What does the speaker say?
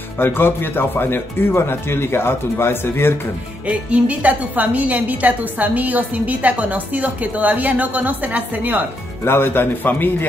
Weil Gott wird auf eine übernatürliche Art und Weise wirken. Invita a tu familia, invita a tus amigos, invita a conocidos que todavía no conocen al Señor. Lade deine Familie.